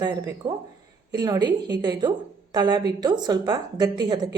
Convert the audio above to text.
ಇರಬೇಕು. ಇಲ್ಲಿ ನೋಡಿ, ಈಗ ಇದು ತಳ ಬಿಟ್ಟು ಸ್ವಲ್ಪ ಗಟ್ಟಿ ಹದಕ್ಕೆ.